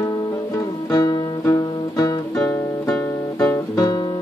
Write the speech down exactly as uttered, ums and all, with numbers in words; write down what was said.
(no speech)